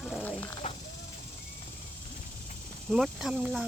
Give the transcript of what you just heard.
เลย มดทำรัง